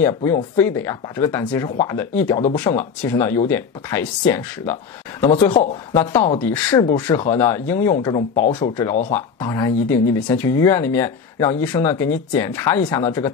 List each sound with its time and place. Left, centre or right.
0.0 s speech: centre
9.9 s speech: left
10.2 s speech: centre